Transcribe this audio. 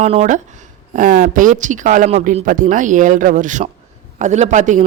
பெயர்ச்சி காலம் அப்படின்னு பார்த்தீங்கன்னா 7.5 வருஷம். அதில் பார்த்தீங்கன்னா.